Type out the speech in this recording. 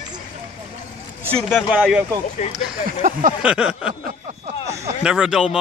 Shoot the best ball out you have, coach. Okay, Never a dull moment.